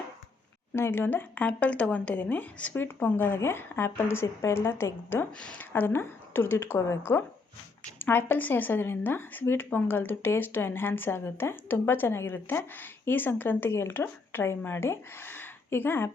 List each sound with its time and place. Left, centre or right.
0.8 s speech: left
1.5 s a woman's voice: left